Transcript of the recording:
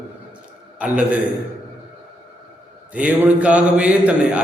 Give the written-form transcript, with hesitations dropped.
அல்லது தேவனுக்காகவே தன்னை